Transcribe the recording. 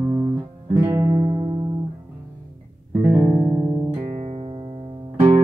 (no speech)